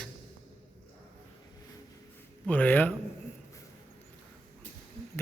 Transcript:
Buraya.